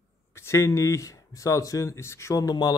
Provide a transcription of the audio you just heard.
Piçenlik, misal üçün, iskişonlu malı.